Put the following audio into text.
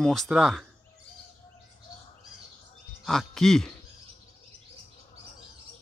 Mostrar aqui.